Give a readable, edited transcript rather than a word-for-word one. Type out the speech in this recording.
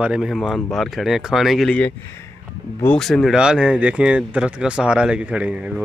हमारे मेहमान बाहर खड़े हैं खाने के लिए, भूख से निढाल हैं। देखें दरख्त का सहारा लेके खड़े हैं।